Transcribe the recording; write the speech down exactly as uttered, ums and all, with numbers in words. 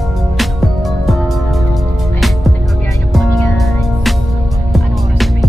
Ayan, nagpabiyahe na po kami, guys. Anong oras na ba?